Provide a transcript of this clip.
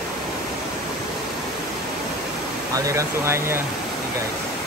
Aliran sungainya nih guys.